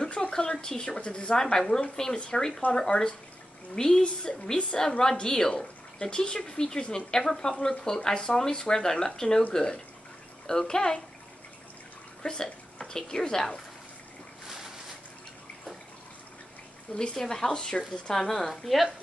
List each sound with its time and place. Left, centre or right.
0.3 s speech: left
12.2 s a woman's voice: left
17.1 s speech: centre
18.6 s speech: centre